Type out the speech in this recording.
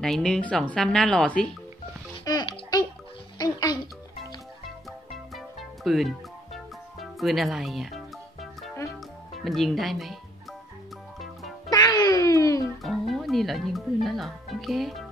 ไหนหนึ่งสองสามหน้าหล่อสิ ปืน ปืนอะไรอ่ะ มันยิงได้ไหม ตั้ง อ๋อ นี่เหรอยิงปืนแล้วเหรอ โอเค